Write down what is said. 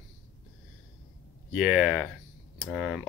Yeah.